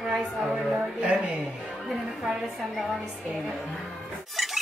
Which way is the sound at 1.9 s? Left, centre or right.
Centre.